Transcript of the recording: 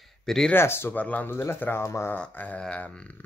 Per il resto, parlando della trama,